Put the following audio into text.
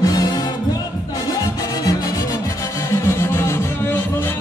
Aguanta, aguanta, muchacho. Hay otro lado, hay otro lado.